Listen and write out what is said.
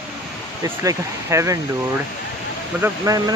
It's like heaven, dude. मतलब मैं।